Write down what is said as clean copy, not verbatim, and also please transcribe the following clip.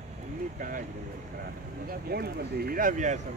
हमनी कहाँ एकदम खराब है, कौन बोलते हीरा भी है सब।